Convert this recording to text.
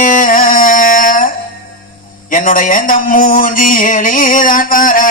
என்னுடைய இந்த மூஞ்சி எளிதான் வர.